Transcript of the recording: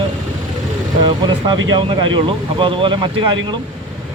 പുനഃസ്ഥാപിക്കാവുന്ന കാര്യമുള്ളൂ. അപ്പോൾ അതുപോലെ മറ്റു കാര്യങ്ങളും.